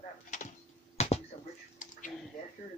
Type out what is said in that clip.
Whatever. You some rich, crazy bastard.